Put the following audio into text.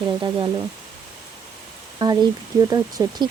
ছেলেটা গেল। আর এই ভিডিওটা হচ্ছে ঠিক।